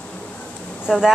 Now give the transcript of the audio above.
So that.